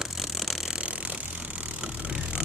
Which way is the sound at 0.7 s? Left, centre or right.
Right.